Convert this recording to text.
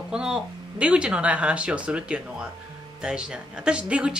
この出口のない話をするっていうのは大事だよね。私出口。